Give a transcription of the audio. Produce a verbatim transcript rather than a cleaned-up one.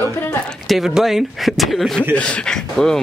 Open it up. David Blaine. David. Yeah. Boom.